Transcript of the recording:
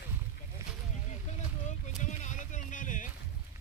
కొంచెం ఆలోచన ఉండాలి.